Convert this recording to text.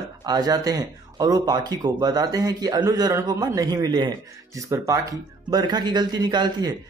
आ जाते हैं और वो पाखी को बताते हैं कि अनुज और अनुपमा नहीं मिले हैं, जिस पर पाखी बरखा की गलती निकालती है।